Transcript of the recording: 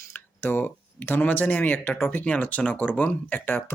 তো ধন্যবাদ জানিয়ে আমি একটা টপিক নিয়ে আলোচনা করব, একটা।